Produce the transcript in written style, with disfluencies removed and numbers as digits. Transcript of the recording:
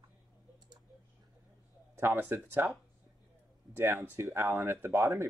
Thomas at the top, down to Allen at the bottom.